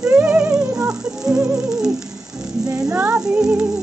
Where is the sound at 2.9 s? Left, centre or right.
Right.